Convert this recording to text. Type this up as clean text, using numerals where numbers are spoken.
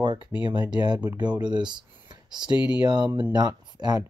Me and my dad would go to this stadium, not at